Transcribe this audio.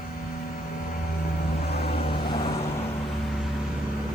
(no speech)